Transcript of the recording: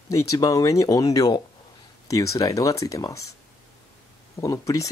で、一番上に音量っていうスライドがついてます。このプリセ